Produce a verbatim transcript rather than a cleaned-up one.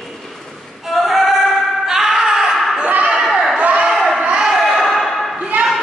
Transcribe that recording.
Over. Ah! Better, better, better. Get out.